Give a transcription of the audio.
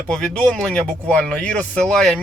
Повідомлення буквально і розсилає.